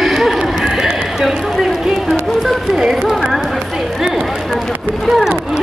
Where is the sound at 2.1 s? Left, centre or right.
Centre.